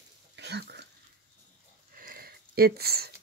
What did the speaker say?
Look, it's